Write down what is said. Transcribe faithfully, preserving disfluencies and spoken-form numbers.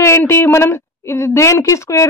ఏంటి? మనం ఇది దేనికి స్క్వేర్?